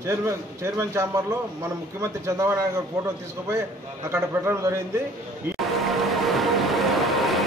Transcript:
Chairman ఛాంబర్లో మన ముఖ్యమంత్రి చంద్రబాబు నాయుడు గారి ఫోటో తీసుకుపోయి అక్కడ పెట్టడం జరిగింది.